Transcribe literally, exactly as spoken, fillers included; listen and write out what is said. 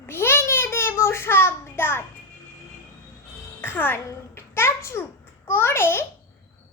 ভেঙে দেব সব দাঁত। খানিকটা চুপ করে।